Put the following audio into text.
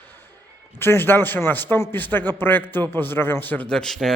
Część dalsza nastąpi z tego projektu. Pozdrawiam serdecznie.